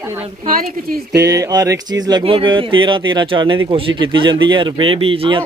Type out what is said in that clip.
हर इक चीज। ते हर इक चीज लगभग 13-13 चाढ़ने दी कोशिश कीती जंदी ऐ। रपेऽ बी जि'यां।